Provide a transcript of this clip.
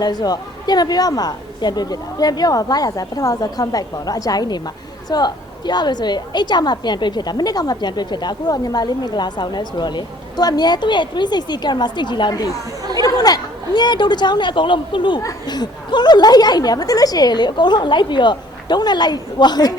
လဲဆိုတော့ပြန်မပြောရမှာပြန်တွေ့ဖြစ်တာပြန်ပြောမှာဘာရစားပထမဆုံး comeback ပေါ့နော်အကြာကြီးနေမှာဆိုတော့ပြောရမယ်ဆိုရင်အဲ့ကြမှာပြန်တွေ့ဖြစ်တာမနစ်ကမှပြန်တွေ့ဖြစ်တာအခုတော့ညီမလေးမင်္ဂလာဆောင်နေဆိုတော့လေသူကအမြဲသူ့ရဲ့360 camera stick ကြီးလားမသိဘူးအဲ့တခုနဲ့အမြဲဒုတ်တစ်ချောင်းနဲ့အကုန်လုံးကလူအကုန်လုံးလိုက်ရိုက်နေမသိလို့ရှိရင်လေအကုန်လုံးလိုက်ပြီးတော့တုံးနဲ့လိုက်ဟို။